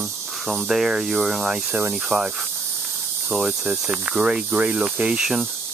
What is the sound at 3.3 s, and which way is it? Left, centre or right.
Speech, centre.